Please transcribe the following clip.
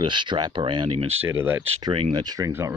A strap around him instead of that string. That string's not